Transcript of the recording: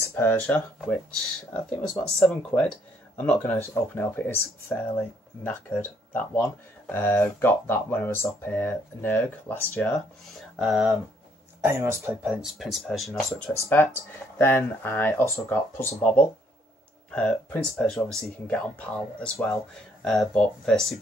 Persia, which I think was about £7. I'm not going to open it up, it is fairly knackered, that one. Got that when I was up here, Nerg, last year. Anyone's played Prince of Persia knows what to expect. Then I also got Puzzle Bobble. Prince of Persia, obviously, you can get on PAL as well, but the Super